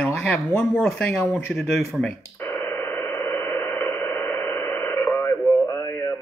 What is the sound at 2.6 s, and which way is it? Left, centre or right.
Radio, left.